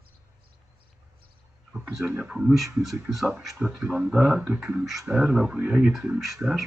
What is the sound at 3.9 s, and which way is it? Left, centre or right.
Speech, centre.